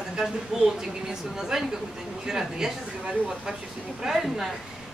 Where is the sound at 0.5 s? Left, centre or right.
Centre.